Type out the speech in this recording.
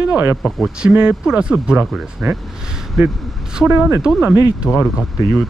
いうのはやっぱこう地名プラス部落ですね。で、それはね、どんなメリットがあるかっていう。